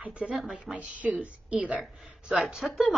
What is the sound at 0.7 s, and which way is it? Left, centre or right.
Speech, right.